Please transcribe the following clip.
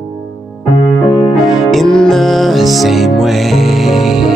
In the same way.